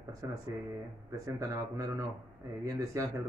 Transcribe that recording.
Personas se presentan a vacunar o no. Bien decía Ángel.